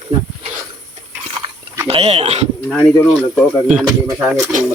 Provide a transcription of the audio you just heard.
Ay, Nani doon, nagtuo kag nani di masangit ng.